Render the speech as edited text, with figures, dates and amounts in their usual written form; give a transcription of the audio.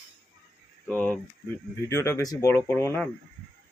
তো ভিডিওটা বেশি বড় করবো না।